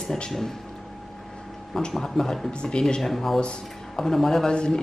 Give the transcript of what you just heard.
Ist nicht schlimm. Manchmal hat man halt ein bisschen weniger im Haus. Aber normalerweise sind